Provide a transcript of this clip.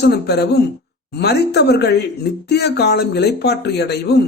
பெறவும், மரித்தவர்கள் நித்திய காலம் இளைப்பாற்றி அடையவும்.